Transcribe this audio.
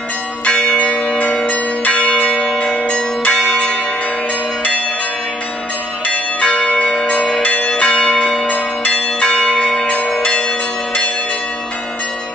(no speech)